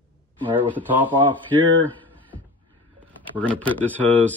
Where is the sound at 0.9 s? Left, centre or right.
Centre.